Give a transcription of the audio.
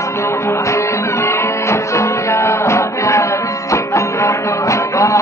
Вечер я опять.